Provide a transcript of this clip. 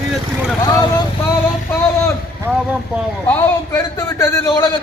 பாவம் பாவம் பாவம் பாவம் பாவம் பாவம் பெருத்து விட்டது இந்த உலகத்தில்.